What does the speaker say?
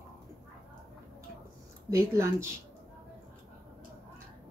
Late lunch.